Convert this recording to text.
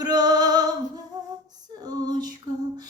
Веселочка.